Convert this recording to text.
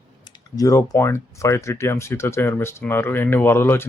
0.53 TMCతో నిర్మిస్తున్నారు. ఎన్ని వరదలు వచ్చినా.